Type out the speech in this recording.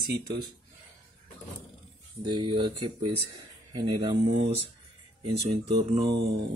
Debido a que pues generamos en su entorno.